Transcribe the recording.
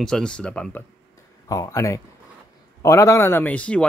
真实的版本。好，按呢。哦，那当然了，美系玩。